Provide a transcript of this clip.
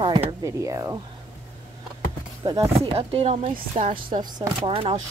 Prior video. But that's the update on my stash stuff so far, and I'll